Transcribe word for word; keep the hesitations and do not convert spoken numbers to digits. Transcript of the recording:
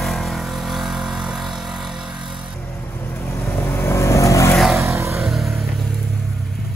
(no speech)